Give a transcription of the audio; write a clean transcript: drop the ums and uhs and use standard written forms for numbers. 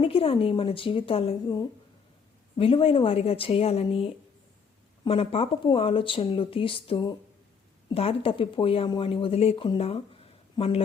పనికిరాని మన జీవితాలను విలువైన వారిగా చేయాలని మన పాపపు ఆలోచనలు తీస్తూ దారి తప్పిపోయాము అని వదిలేకుండా మనలో.